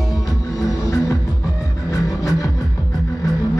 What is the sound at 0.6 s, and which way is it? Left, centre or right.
Music, left.